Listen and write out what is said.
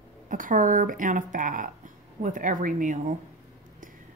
A carb and a fat with every meal.